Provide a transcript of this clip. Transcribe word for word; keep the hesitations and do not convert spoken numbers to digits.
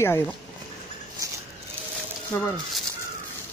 ஆயிரும். இந்த பாருங்க.